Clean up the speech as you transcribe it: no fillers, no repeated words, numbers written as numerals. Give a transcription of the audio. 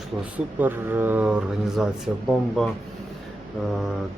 Супер, організація бомба.